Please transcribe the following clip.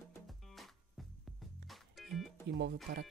E move para